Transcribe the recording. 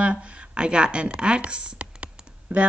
I got an x value.